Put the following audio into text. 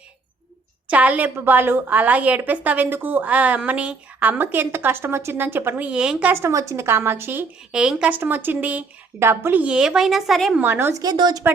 చాలే బాలు, అలా ఏడిపిస్తావెందుకు ఆ అమ్మని? అమ్మకి ఎంత కష్టం వచ్చిందని చెప్పను. ఏం కష్టం వచ్చింది కామాక్షి, ఏం కష్టం వచ్చింది? డబ్బులు ఏవైనా సరే మనోజ్కే దోచిపె.